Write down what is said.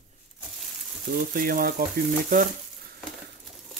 तो दोस्तों ये हमारा कॉफ़ी मेकर।